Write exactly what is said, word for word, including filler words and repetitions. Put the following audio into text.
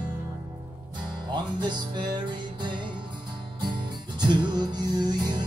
On this very day, the two of you.